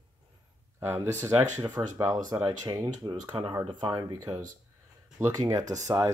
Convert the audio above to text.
This is actually the first ballast that I changed, but it was kind of hard to find because looking at the size